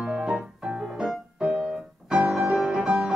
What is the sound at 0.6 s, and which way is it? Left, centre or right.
Music, centre.